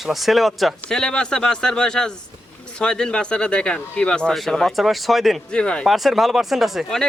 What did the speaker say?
ছেলে বাচ্চা। ছেলে বাচ্চা, বাচ্চার বয়স আজ 6 দিন। বাচ্চাটা দেখান কি বাচ্চা হয়েছে ভাই। বাচ্চার বয়স 6 দিন। জি ভাই। পার্সেন্ট ভালো পার্সেন্ট আছে। অনেক।